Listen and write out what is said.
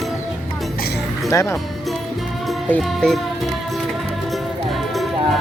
ได้เปล่า ติดติด